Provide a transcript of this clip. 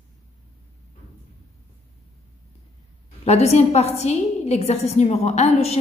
La deuxième partie, l'exercice numéro 1, le schéma.